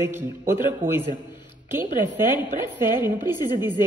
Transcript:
Aqui. Outra coisa, quem prefere, prefere. Não precisa dizer.